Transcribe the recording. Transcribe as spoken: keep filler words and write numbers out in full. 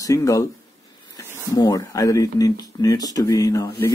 Single mode. Either it need, needs to be in a